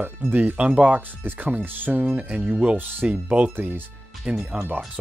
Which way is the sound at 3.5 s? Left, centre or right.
Right.